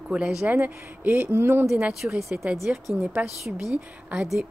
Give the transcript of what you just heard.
Collagène est non dénaturé, c'est-à-dire qu'il n'est pas subi à des